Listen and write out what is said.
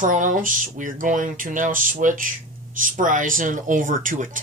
Kronos, we are going to now switch Spryzen over to